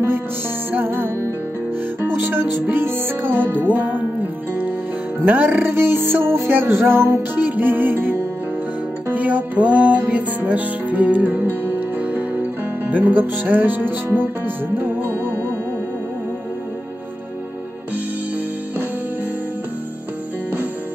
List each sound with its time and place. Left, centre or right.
0.7 s music: right
2.1 s music: right
5.2 s music: right